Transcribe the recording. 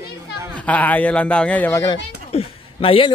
Ah, ya lo andaban ella, ¿para creer? Nayeli.